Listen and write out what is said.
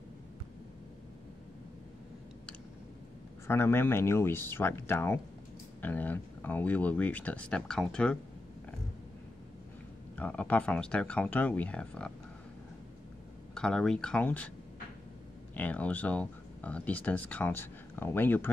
From the main menu, we swipe down and then we will reach the step counter. Apart from step counter, we have a calorie count and also distance count. When you press